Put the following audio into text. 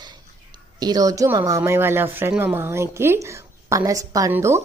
ఈరోజు మా మామయ్య వాళ్ళ ఫ్రెండ్ మా మామయ్యకి పనస పండు.